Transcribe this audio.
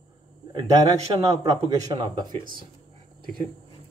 Direction of propagation of the phase, ठीक है।